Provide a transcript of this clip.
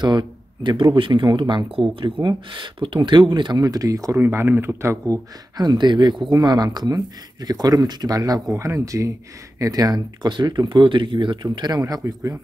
이제 물어보시는 경우도 많고, 그리고 보통 대부분의 작물들이 거름이 많으면 좋다고 하는데 왜 고구마만큼은 이렇게 거름을 주지 말라고 하는지에 대한 것을 좀 보여드리기 위해서 좀 촬영을 하고 있고요.